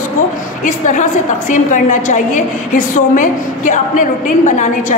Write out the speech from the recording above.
उसको इस तरह से तकसीम करना चाहिए हिस्सों में कि अपने रूटीन बनाने चाहिए।